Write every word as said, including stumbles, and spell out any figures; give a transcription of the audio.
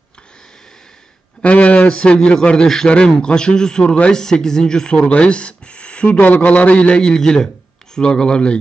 Evet sevgili kardeşlerim, kaçıncı sorudayız? Sekizinci sorudayız. Su dalgaları ile ilgili. Su dalgaları ile ilgili.